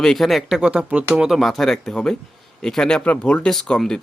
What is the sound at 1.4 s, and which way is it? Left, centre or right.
Speech, centre.